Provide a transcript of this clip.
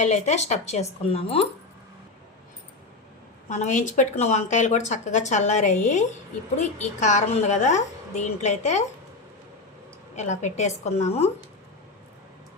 అయితే స్టఫ్ చేసుకుందాము. మనం వేయించి పెట్టుకున్న వంకాయలు కూడా చక్కగా చల్లారాయి. ఇప్పుడు ఈ కారం ఉంది కదా, దీంట్లో అయితే ఇలా పెట్టేసుకుందాము.